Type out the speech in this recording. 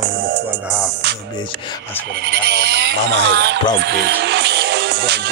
Give a fuck how I feel, bitch. I swear to God on my mama, I hate a broke bitch. Broke.